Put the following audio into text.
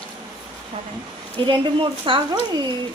ఈ 2-3 సార్లు ఈ